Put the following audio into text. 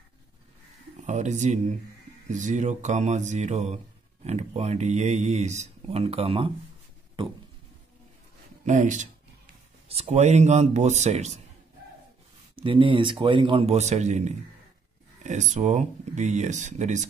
Origin 0, 0 and point A is 1, 2. Next, squaring on both sides. దీన్ని squaring on both sides చేయండి. SOBS, that is.